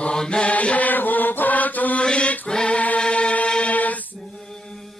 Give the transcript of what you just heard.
Komeye kuko turi twese.